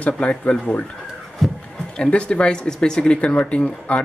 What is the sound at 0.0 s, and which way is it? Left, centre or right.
Speech, left.